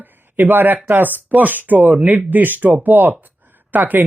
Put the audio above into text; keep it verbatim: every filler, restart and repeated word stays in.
এবার একটা স্পষ্ট নির্দিষ্ট পথ তাকে।